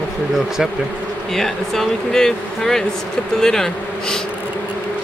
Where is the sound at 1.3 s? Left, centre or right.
Centre.